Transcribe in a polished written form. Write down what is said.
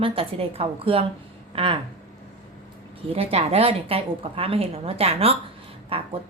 มันก็สิได้เข้าเครื่อง ขีนะจ้าเด้อเนี่ยไก่อบกับพามาเห็นแล้วเนาะจ้าเนาะฝากกด